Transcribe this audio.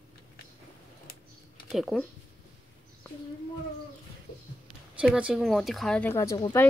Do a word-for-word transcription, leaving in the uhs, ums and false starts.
되고, 제가 지금 어디 가야 돼가지고 빨리.